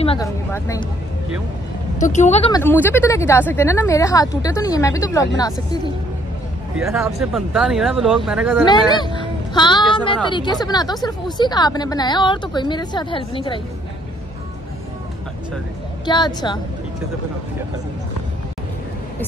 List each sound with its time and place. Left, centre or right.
0.0 s a sound: left
0.5 s a woman's voice: centre
2.0 s a woman's voice: left
2.6 s a woman's voice: centre
6.8 s speech: centre
8.6 s a woman's voice: centre
16.1 s a woman's voice: centre